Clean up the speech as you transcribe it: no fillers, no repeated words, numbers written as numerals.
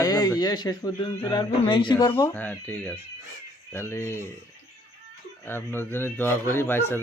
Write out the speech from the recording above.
এই শেষ পর্যন্ত রাখবো, মেনসি করবো। হ্যাঁ ঠিক আছে, তাহলে আপনার জন্য দোয়া করি বাচ্চা।